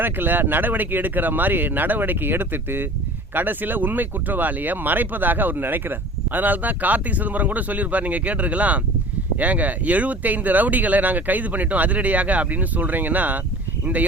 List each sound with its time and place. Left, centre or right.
0.0 s speech: right